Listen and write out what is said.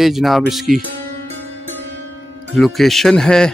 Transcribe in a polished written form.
ये जनाब इसकी लोकेशन है।